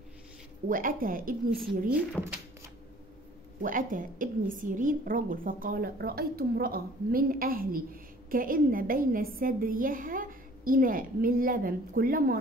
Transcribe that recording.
وأتى ابن سيرين رجل فقال: رأيت امرأة من أهلي كأن بين ثديها إناء من لبن، كلما.